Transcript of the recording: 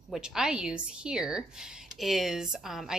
Which I use here is I